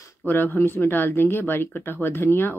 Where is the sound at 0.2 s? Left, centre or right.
Left.